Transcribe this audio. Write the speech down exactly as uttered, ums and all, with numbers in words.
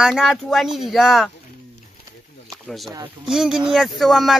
Anaatuwanirira Yinginiya Ssewamala.